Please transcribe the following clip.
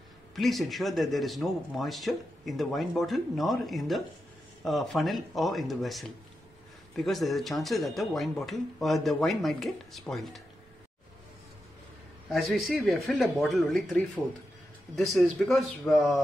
Please ensure that there is no moisture in the wine bottle nor in the funnel or in the vessel, because there is a chance that the wine bottle or the wine might get spoiled. As we see, we have filled a bottle only 3/4. This is because